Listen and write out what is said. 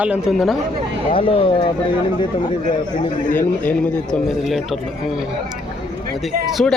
పాలు ఎంత ఉందన్నా? పాలు అప్పుడు 8, 9. 8, 9 లీటర్లు. అది చూడు.